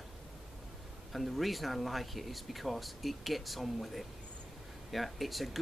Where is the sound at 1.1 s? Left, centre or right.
Centre.